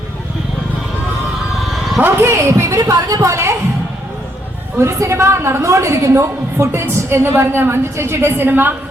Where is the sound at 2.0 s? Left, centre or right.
Right.